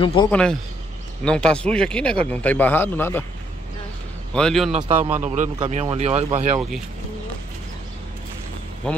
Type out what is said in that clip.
Um pouco, né? Não tá sujo aqui, né, cara? Não tá embarrado nada. Olha ali onde nós tava manobrando o caminhão ali, olha o barrel aqui. Vamos.